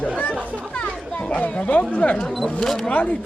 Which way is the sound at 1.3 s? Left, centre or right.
Left.